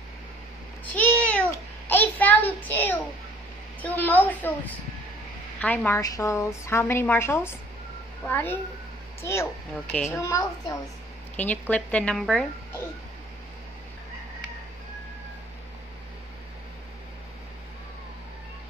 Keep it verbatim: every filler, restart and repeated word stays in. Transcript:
Two. I found two. Two Marshalls. Hi, Marshalls. How many Marshalls? One, two. Okay. Two Marshalls. Can you clip the number? Eight.